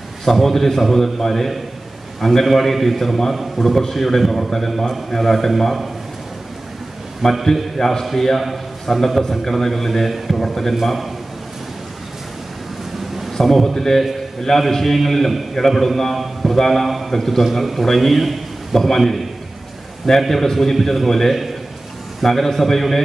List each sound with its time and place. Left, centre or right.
0.2 s a man's voice: centre
7.2 s a man's voice: centre
7.5 s a man's voice: centre
10.7 s a man's voice: centre
13.3 s a man's voice: centre